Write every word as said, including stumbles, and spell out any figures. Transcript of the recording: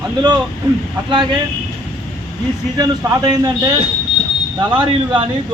అందులో అట్లాగే ఈ సీజన్ స్టార్ట్ అయిందంటే దళారీలు కానీ.